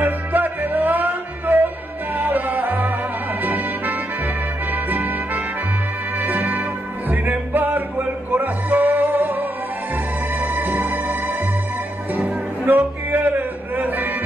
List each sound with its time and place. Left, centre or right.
0.0 s music: right